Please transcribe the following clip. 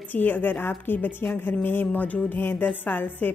अगर आपकी बच्चियां घर में मौजूद हैं 10 साल से।